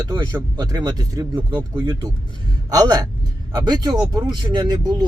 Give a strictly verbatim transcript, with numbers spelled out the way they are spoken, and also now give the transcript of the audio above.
Того, щоб отримати срібну кнопку YouTube. Але аби цього порушення не було.